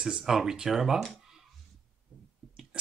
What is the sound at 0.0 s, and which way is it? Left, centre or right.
Speech, centre.